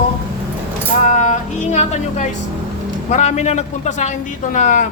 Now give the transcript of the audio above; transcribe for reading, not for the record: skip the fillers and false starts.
Iingatan nyo guys. Marami na nagpunta sa akin dito na.